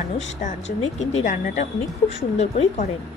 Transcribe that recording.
মানুষ, তার জন্যই কিন্তু এই রান্নাটা উনি খুব সুন্দর করেই করেন।